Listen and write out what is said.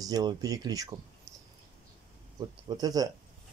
Сделаю перекличку. Вот это.